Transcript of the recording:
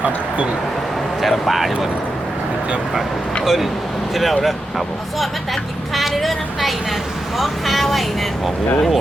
ครับกุ้ง ใช้น้ำปลาใช่ไหม เจียวปลาเอิ้นที่แล้วนะ ครับผม เอาซอสมาตักกินคาเด้อทั้งไตนั่นมองคาไว้นั่น โอ้โห